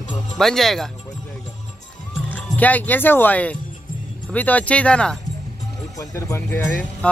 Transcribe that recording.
बन जाएगा। बन जाएगा। क्या कैसे हुआ ये? अभी तो अच्छा ही था ना। अभी पंचर बन गया है।